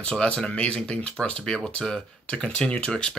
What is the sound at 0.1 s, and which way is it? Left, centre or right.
Speech, centre.